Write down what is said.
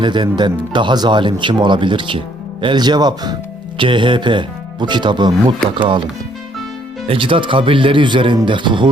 Nedenden daha zalim kim olabilir ki? El cevap CHP. Bu kitabı mutlaka alın. Ecdat kabirleri üzerinde fuhuş.